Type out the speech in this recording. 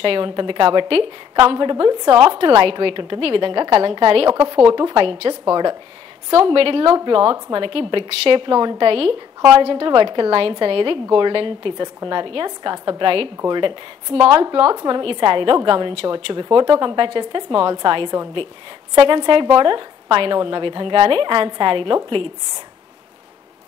అయి ఉంటుంది కాబట్టి comfortable, soft, light weight ఉంటుంది. ఈ విధంగా కలంకారీ ఒక 4 to 5 inches border. So మిడిల్లో బ్లాక్స్ మనకి బ్రిక్ షేప్లో ఉంటాయి. Horizontal, vertical lines అనేది గోల్డెన్ తీసేసుకున్నారు. ఎస్, కాస్త bright golden small blocks మనం ఈ శారీలో గమనించవచ్చు. బిఫోర్తో కంపేర్ చేస్తే small size only. Second side border పైన ఉన్న విధంగానే అండ్ శారీలో ప్లీట్స్.